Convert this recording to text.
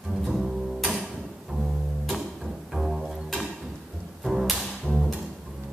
(no speech)